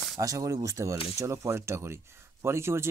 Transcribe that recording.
আশা করি বুঝতে পারলে। চলো পরেরটা করি। পরে কী বলছে?